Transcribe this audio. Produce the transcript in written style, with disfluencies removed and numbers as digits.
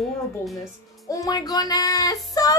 Adorableness. Oh my goodness, so